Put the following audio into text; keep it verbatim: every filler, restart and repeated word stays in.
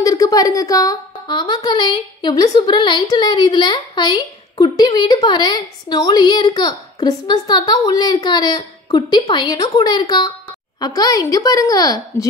வந்திருக்கு பாருங்கக்கா. ஆமா கலை, எவ்வளவு சூப்பரா லைட் எல்லாம் எரியுதுல. ஹை, குட்டி வீடு பாரு, ஸ்னோலயே இருக்கு. கிறிஸ்மஸ் தாத்தா உள்ள இருக்காரு, குட்டி பையனும் கூட இருக்கான். அக்கா இங்க பாருங்க.